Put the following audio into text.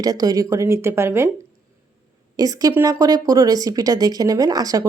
তৈরি করে নিতে পারবেন। স্কিপ না করে পুরো রেসিপিটা দেখে নেবেন। আশা।